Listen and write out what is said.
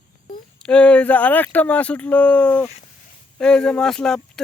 এই যে আর একটা মাছ উঠলো, এই যে মাছ লাফতে।